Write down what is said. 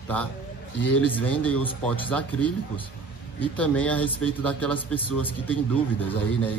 tá? E eles vendem os potes acrílicos e também a respeito daquelas pessoas que têm dúvidas aí, né?